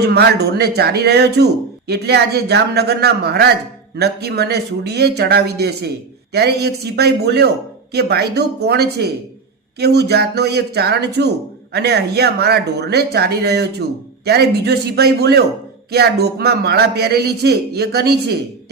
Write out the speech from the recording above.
માલ ઢોરને ચારી રહ્યો છું, એટલે આજે જામનગરના મહારાજ નક્કી મને સુડીએ ચડાવી દેશે. ત્યારે એક સિપાહી બોલ્યો કે ભાઈ, તું કોણ છે? કે હું જાતનો એક ચારણ છું અને અહીંયા મારા ઢોરને ચારી રહ્યો છું. ત્યારે બીજો સિપાહી બોલ્યો કે આ ડોકમાં માળા પહેરેલી છે એ કની છે?